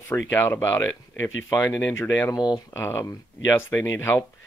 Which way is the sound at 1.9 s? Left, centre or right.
Left.